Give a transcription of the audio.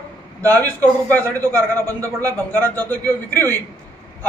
10-20 करोड रुपयासाठी तो कारखाना बंद पडला, भंगारात जातो किंवा विक्री होईल.